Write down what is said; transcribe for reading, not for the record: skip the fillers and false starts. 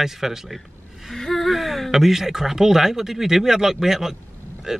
Stacey fell asleep. And we just ate crap all day. What did we do? We had like.